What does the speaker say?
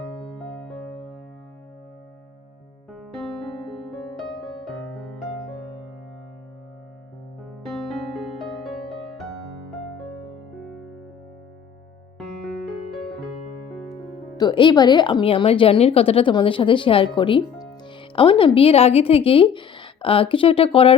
তো এইবারে আমি আমার জার্নির কথাটা তোমাদের সাথে শেয়ার করি। আমার না বিয়ের আগে থেকেই কিছু একটা করার।